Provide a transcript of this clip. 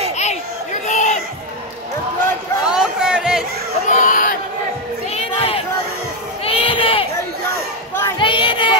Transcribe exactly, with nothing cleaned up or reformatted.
Hey, you're good. You're good, Oh, Curtis. Come on. Stay in it. Stay in it. There you go. Fight. Stay in it.